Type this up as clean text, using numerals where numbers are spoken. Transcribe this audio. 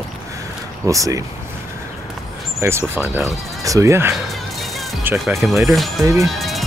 We'll see. I guess we'll find out. So yeah, check back in later, maybe?